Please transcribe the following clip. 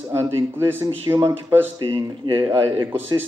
And increasing human capacity in AI ecosystem.